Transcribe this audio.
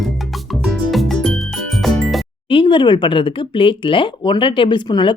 மீன் வறுவல் பண்ணுறதுக்கு பிளேட்டில் 1.5 டேபிள் ஸ்பூன் அளவுக்கு.